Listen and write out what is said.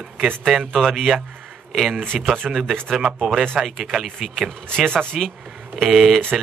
Que estén todavía en situaciones de extrema pobreza y que califiquen. Si es así, se